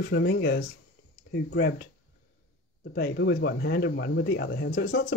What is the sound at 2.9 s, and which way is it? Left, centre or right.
Speech, left.